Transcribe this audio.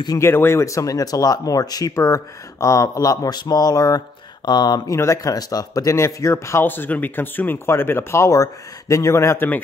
You can get away with something that's a lot more cheaper, a lot more smaller, you know, that kind of stuff. But then if your house is going to be consuming quite a bit of power, then you're going to have to make